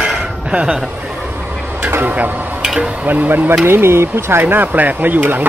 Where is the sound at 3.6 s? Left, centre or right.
Right.